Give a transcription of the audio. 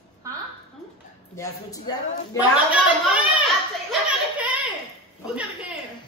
Huh? That's what you got on. But look at the can. Look at the can. Look at the can.